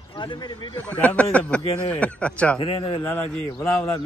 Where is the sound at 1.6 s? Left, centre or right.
Left.